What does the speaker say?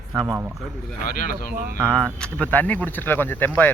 ஆமாம் ஆமாம். சரியான சவுண்ட். இப்போ தண்ணி குடிச்சிட்டுல கொஞ்சம் தெம்பாயிரும்.